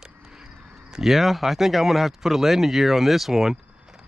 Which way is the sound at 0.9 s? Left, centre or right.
Centre.